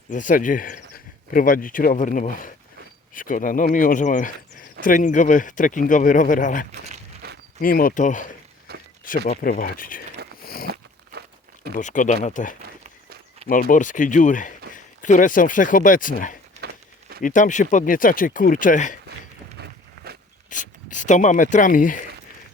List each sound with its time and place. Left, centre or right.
0.1 s speech: left
6.8 s a sound: right
7.6 s speech: left
8.7 s walk: right
9.0 s speech: left
10.4 s crunch: left
11.1 s crumpling: right
11.7 s speech: left
16.6 s crumpling: right
17.2 s speech: left
19.5 s a sound: right
20.5 s speech: left